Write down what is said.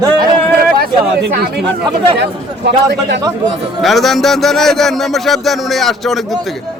না, দেন দেন দেন, এই দেন মেম্বার সাহেব দেন, উনি আসছে অনেক দূর থেকে।